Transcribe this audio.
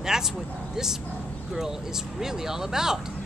That's what this girl is really all about.